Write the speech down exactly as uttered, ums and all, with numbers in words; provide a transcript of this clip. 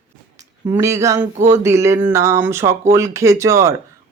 মৃগাঙ্ক দিলেন নাম সকল খেচর।